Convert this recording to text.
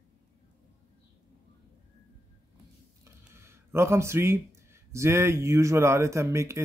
رقم 3، they usually عادة make.